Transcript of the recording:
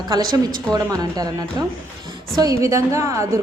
కలశం ఇచ్చుకోవడం అని అంటారు అన్నట్టు. సో ఈ విధంగా.